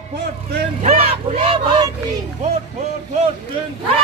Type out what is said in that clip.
Vote দিন, জোড়া ফুলে ভোট দিন। Vote vote vote দিন।